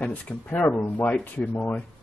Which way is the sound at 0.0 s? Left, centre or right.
Centre.